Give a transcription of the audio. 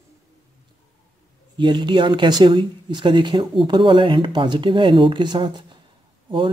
ये LED on कैसे हुई इसका देखें, ऊपर वाला एंड पॉजिटिव है एनोड के साथ और